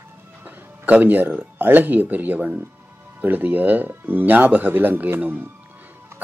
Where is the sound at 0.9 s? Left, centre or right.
Right.